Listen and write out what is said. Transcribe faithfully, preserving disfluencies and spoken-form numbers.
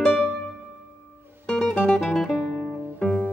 (no speech)